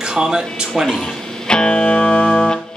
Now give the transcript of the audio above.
Comet 20.